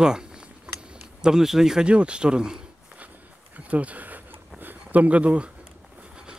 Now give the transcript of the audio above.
Давно сюда не ходил, в эту сторону. Как-то вот в том году.